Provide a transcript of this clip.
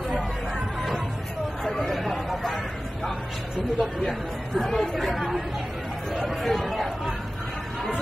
全部都不亮，全部都不亮。